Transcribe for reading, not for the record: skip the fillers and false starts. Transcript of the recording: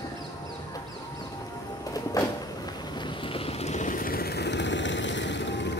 (no speech)